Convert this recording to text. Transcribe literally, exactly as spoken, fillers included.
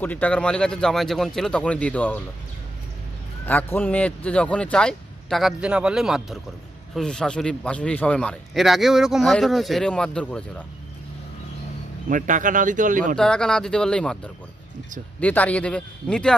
কোটি টাকার মালিক আছে, জামাই যখন ছিল তখনই দিয়ে দেওয়া হলো। এখন মেয়ে যখনই চায় টাকা দিতে না পারলেই মারধর করবে, শ্বশুর শাশুড়ি ভাসুরি সবাই মারে। এর আগেও এরকম মারধর হয়েছে? এরকম মারধর করেছে ওরা। মানে টাকা না দিতে পারলেই মারধর। টাকা না দিতে পারলেই মারধর করবে, আচ্ছা, দিয়ে তাড়িয়ে দেবে নিতে।